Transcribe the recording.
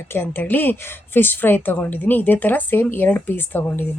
ಅಂತೇಳಿ fish fry ತೊಗೊಂಡಿದ್ದೀನಿ. ಇದೇ ಥರ ಸೇಮ್ ಎರಡು ಪೀಸ್ ತೊಗೊಂಡಿದ್ದೀನಿ.